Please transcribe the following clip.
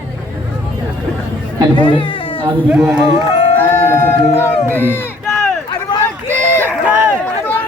അനുമോളെ ആദരിക്കുവാനായി.